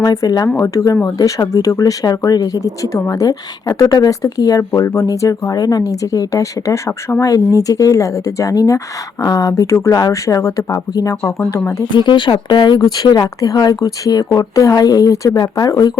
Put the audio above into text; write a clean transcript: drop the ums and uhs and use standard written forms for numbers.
সময় পেলাম ওইটুকুর মধ্যে সব ভিডিওগুলো শেয়ার করে রেখে দিচ্ছি তোমাদের। এতটা ব্যস্ত কি আর বলবো, নিজের ঘরে না নিজেকে এটা সেটা সবসময় নিজেকেই লাগে। তো জানি না ভিডিওগুলো আরও শেয়ার করতে পারবো কি না কখন তোমাদের। নিজেকেই সবটাই গুছিয়ে রাখতে হয়, গুছিয়ে করতে হয়, এই হচ্ছে ব্যাপার। ওই।